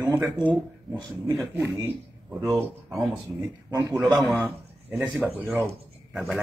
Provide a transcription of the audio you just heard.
Wọ́n fẹ́ kó mùsùlùmí kan kúrò ní ọ̀dọ̀ àwọn mùsùlùmí, wọ́n ń kó lọ bá wọn ẹlẹ́sìn gbàgbọ́. Irọ́ o, Àgbàlá.